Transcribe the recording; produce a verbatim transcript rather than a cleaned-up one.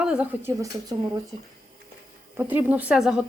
Захотілося в цьому році. Потрібно все заготувати.